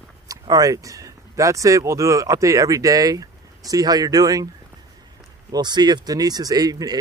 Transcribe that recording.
All right, that's it. We'll do an update every day. See how you're doing. We'll see if Denise is